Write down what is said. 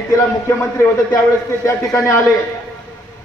तिला मुख्यमंत्री होते त्यावेळेस ते त्या ठिकाणी आले.